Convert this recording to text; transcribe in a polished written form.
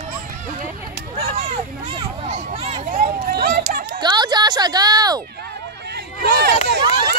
Go, Joshua, go!